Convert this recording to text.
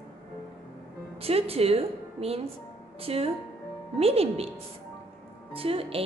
2 2 means 2 million bits. 2